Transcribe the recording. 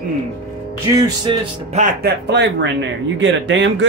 and juices to pack that flavor in there. You get a damn good